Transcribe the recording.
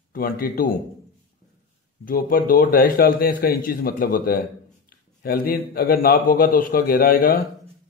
22। जो ऊपर दो डैश डालते हैं इसका इंचेस मतलब होता है। हेल्दी अगर नाप होगा तो उसका घेरा आएगा।